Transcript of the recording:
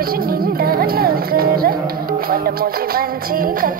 निन्दा नगर, मन मोजी मान्छे।